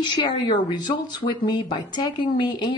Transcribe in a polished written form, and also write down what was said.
Share your results with me by tagging me in